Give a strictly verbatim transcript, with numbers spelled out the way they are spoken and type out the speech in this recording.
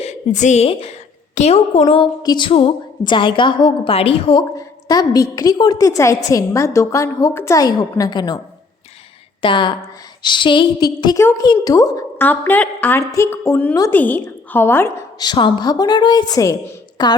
যে কেউ কোনো কিছু জায়গা হোক, বাড়ি হোক, তা বিক্রি করতে চাইছেন বা দোকান হোক, যাই হোক না কেন, তা সেই দিক থেকেও কিন্তু আপনার আর্থিক উন্নতি হওয়ার সম্ভাবনা রয়েছে। কারণ।